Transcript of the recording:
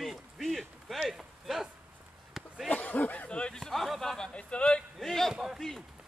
3, 4, 5, 6, 7, 8, 9, 10.